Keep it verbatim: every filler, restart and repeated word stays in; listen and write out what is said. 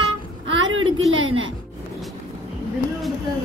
ആരും എടുക്കില്ല അതിനെ. ഇതിന് കൊടുത്തത്.